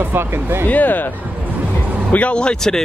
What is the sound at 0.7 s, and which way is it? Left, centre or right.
Speech, left.